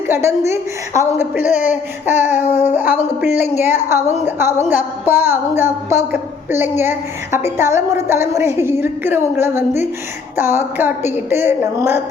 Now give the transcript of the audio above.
கடந்து அவங்க பிள்ளைங்க, அவங்க அவங்க அப்பா, அவங்க அப்பாவுக்கு பிள்ளைங்க, அப்படி தலைமுறை தலைமுறை இருக்கிறவங்கள வந்து தாக்காட்டிக்கிட்டு நம்ம.